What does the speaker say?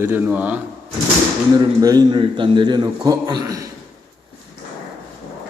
내려놓아. 오늘은 메인을 일단 내려놓고.